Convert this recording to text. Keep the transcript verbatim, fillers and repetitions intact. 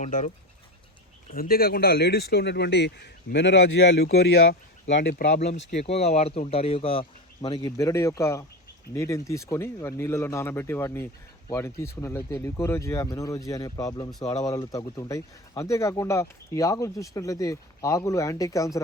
ఉంటారు. అంతేకాకుండా లేడీస్లో ఉన్నటువంటి మెనరాజియా, ల్యూకోరియా లాంటి ప్రాబ్లమ్స్కి ఎక్కువగా వాడుతూ ఉంటారు. ఈ యొక్క మనకి బెరడు యొక్క నీటిని తీసుకొని వాటి నీళ్ళలో నానబెట్టి వాటిని వాటిని తీసుకున్నట్లయితే ల్యూకోరోజియా, మెనోరోజియా అనే ప్రాబ్లమ్స్ ఆడవాళ్ళలో తగ్గుతుంటాయి. అంతేకాకుండా ఈ ఆకులు చూసినట్లయితే ఆకులు యాంటీ క్యాన్సర్.